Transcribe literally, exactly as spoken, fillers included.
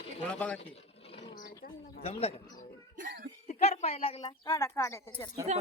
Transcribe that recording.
थोडा बघा की जमला का? ते करपाय लागला, काढा काढ्या त्याच्यात.